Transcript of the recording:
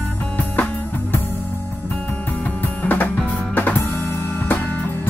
(no speech)